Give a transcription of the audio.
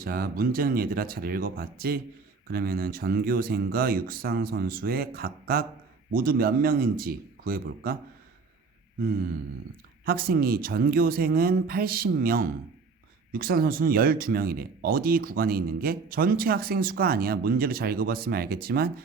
자, 문제는 얘들아 잘 읽어봤지? 그러면은 전교생과 육상선수의 각각 모두 몇 명인지 구해볼까? 학생이 전교생은 80명, 육상선수는 12명이래. 어디 구간에 있는 게 전체 학생 수가 아니야. 문제를 잘 읽어봤으면 알겠지만.